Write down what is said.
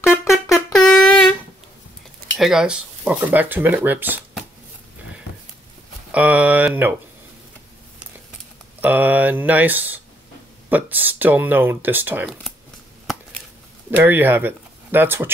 Hey guys, welcome back to Minute Rips. No. Nice, but still no this time. There you have it. That's what